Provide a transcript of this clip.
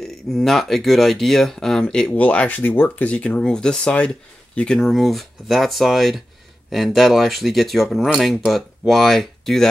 Not a good idea. It will actually work because you can remove this side, you can remove that side, and that'll actually get you up and running, but why do that?